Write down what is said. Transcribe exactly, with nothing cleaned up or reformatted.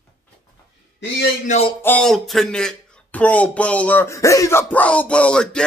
He ain't no alternate Pro Bowler. He's a Pro Bowler, damn.